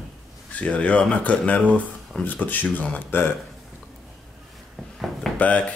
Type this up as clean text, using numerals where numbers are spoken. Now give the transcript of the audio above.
See how they are? I'm not cutting that off. I'm just put the shoes on like that. The back.